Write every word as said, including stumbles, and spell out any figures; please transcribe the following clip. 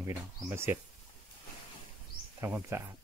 พี่น้องเอามาเสร็จ ทำความสะอาด